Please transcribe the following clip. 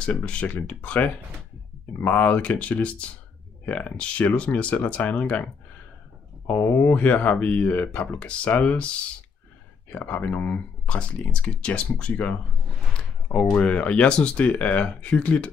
Eksempel Jacqueline du Pré, en meget kendt cellist. Her er en cello, som jeg selv har tegnet engang. Og her har vi Pablo Casals. Her har vi nogle brasilianske jazzmusikere. Og jeg synes, det er hyggeligt.